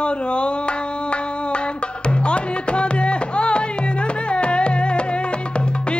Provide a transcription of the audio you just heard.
Aynı kadeh aynı mey.